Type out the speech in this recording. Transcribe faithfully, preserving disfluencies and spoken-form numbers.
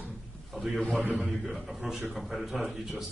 How do you avoid that when you approach your competitor, he just